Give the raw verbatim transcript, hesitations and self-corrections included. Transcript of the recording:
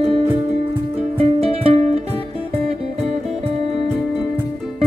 (no speech)